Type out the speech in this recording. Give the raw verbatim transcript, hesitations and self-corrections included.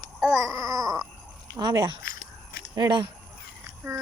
ആവയാ എടാ.